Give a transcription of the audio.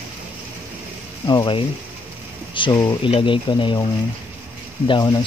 Okay. So, ilagay ko na yung dahon ng